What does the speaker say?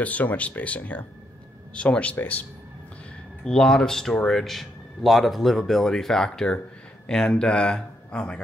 There's so much space in here. So much space. A lot of storage, a lot of livability factor, and oh my gosh.